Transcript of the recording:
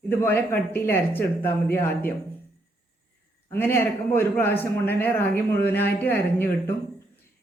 ഇതുപോലെ കട്ടിയിൽ അരച്ചെടുത്താൽ മതി ആദ്യം. അങ്ങനെ അരക്കുമ്പോൾ ഒരു പ്രാവശ്യം കൊണ്ട് തന്നെ റാഗി മുഴുവനായിട്ട് അരഞ്ഞു കിട്ടും.